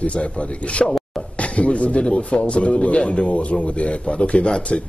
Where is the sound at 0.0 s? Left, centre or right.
Left.